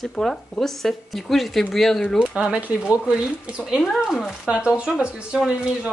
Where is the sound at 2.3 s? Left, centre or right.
Centre.